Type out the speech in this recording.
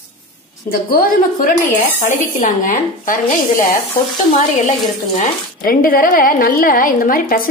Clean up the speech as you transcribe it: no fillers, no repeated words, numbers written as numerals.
இந்த கோதுமை குருணைய கழுவிக்கலாங்க. பாருங்க, இதுல பொட்டு மாதிரி எல்லாம் இருக்குங்க. 2 தடவை நல்லா இந்த மாதிரி.